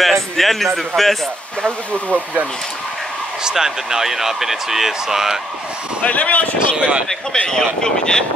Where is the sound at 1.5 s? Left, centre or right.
Left.